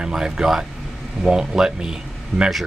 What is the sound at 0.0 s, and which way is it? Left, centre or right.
Speech, centre.